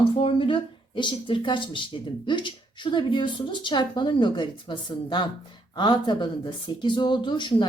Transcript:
Formülü eşittir kaçmış dedim? 3. Şu da biliyorsunuz çarpmanın logaritmasından A tabanında 8 oldu. Şunlar.